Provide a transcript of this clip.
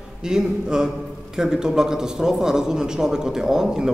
In ker bi to bila katastrofa, razumen človek, kot je on, in ne.